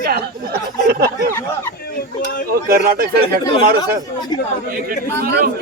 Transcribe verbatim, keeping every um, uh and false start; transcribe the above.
ओ Karnataka sir, झटका मारो sir.